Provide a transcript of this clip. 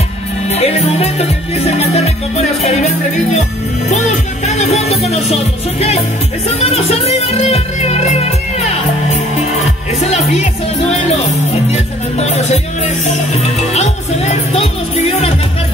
En el momento que empiece a cantar mi compadre Oscar Iván Treviño, todos cantando junto con nosotros, ¿ok? Esas manos arriba, arriba, arriba, arriba, arriba. Esa es la fiesta del duelo aquí en San Antonio, señores. Vamos a ver todos los que vinieron a cantar.